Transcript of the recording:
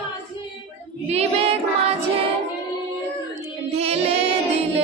বিবেক মাঝে ঢেলে দিলে।